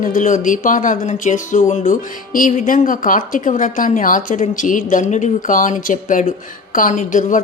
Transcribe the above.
సన్నిధిలో దీపారాధన చేస్తూ ఉండు. ఈ విధంగా కార్తీక వ్రతాన్ని ఆచరించి ధన్యుడివి కా అని చెప్పాడు. కానీ.